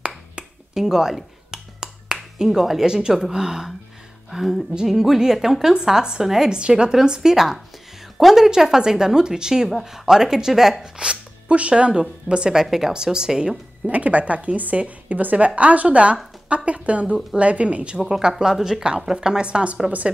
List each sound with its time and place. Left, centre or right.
0.7 s a sound: centre
2.3 s a woman's voice: centre
2.9 s a woman's voice: centre
4.3 s a woman's voice: centre
6.5 s a woman's voice: right
10.8 s speech: right
12.6 s a woman's voice: centre
12.9 s speech: centre
13.8 s a woman's voice: right
18.4 s a woman's voice: centre; by 19.8 s right